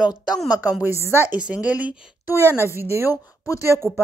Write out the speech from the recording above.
Ntango makambo eza, esengeli toya na video mpo toya.